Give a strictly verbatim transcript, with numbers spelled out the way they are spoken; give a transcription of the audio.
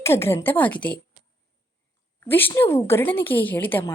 ಗ್ರಂಥವಾಗಿದೆ. ವಿಷ್ಣುವು ಗರುಡನಿಗೆ ಹೇಳಿದ.